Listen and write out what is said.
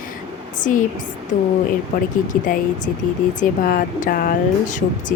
Chips. তো এরপরে কী কী দেয়, এই যে দিয়ে দিয়েছে ভাত, ডাল, সবজি।